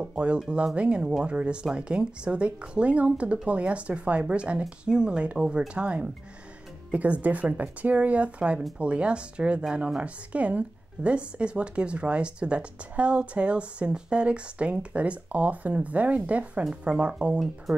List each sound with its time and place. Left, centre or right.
0.0 s speech: right
17.7 s speech: centre